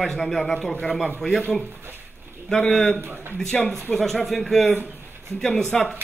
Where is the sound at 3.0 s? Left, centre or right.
Right.